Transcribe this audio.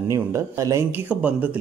തന്നെയുണ്ട്. ലൈംഗിക ബന്ധത്തിൽ.